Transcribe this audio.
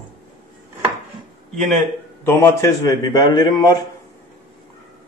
Yine domates ve biberlerim var.